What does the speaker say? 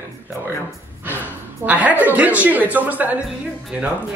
Don't worry. No. Well, I had to get you. It's almost the end of the year, you know?